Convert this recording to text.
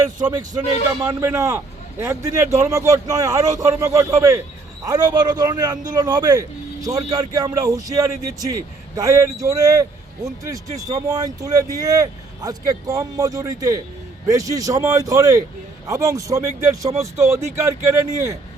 শ্রমিক শ্রেণী এটা মানবে না। একদিনের ধর্মঘট নয়, আরও ধর্মঘট হবে, আরও বড় ধরনের আন্দোলন হবে। সরকারকে আমরা হুঁশিয়ারি দিচ্ছি, গায়ের জোরে 29টি শ্রম আইন তুলে দিয়ে আজকে কম মজুরিতে বেশি সময় ধরে এবং শ্রমিকদের সমস্ত অধিকার কেড়ে নিয়ে।